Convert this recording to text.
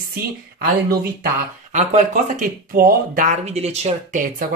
Alle novità, a qualcosa che può darvi delle certezze.